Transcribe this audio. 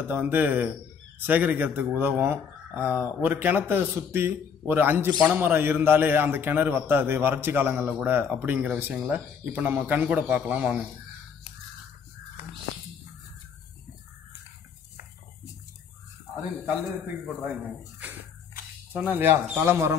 வந்து சேகரிக்கிறதுக்கு உதவும். ஒரு கிணத்தை சுற்றி ஒரு 5 பனைமரம் இருந்தாலே அந்த கிணறு வத்தாது வறட்சி காலங்களில் கூட அப்படிங்கிற விஷயங்களை இப்போ நம்ம கண் கூட பார்க்கலாம் வாங்க. அது கல் தூக்கி போட்டுறாங்க சொன்னேன் இல்லையா, தலைமரம்.